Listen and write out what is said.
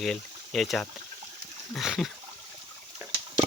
याच्यात.